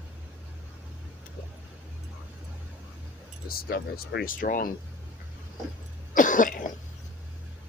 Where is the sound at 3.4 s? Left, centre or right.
Left.